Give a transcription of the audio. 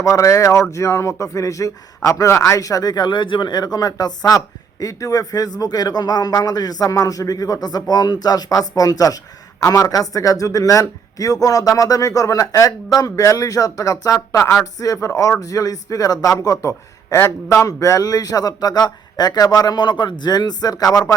একেবারে অরিজিনাল মতো ফিনিশিং। আপনারা আইসা দেখে লয়ে যাবেন। এরকম একটা সাপ ইউটিউবে, ফেসবুকে এরকম বাংলাদেশের সাপ মানুষে বিক্রি করতেছে 50, 55। আমার কাছ থেকে যদি নেন, কেউ কোনো দামাদামি করবে না, একদম 42,000 টাকা। চারটা 8 CF এর অরিজিনাল স্পিকারের দাম কত? একদম 42,000 টাকা। একেবারে মনে কর জেন্টসের কাভার।